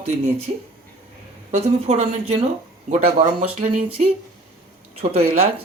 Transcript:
নিয়েছি। প্রথমে ফোড়নের জন্য গোটা গরম মশলা নিয়েছি, ছোটো এলাচ।